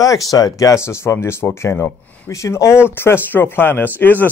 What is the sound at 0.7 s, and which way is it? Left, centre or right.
Speech, left.